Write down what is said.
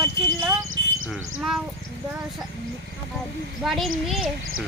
వచ్చిల్లో మా బడింది.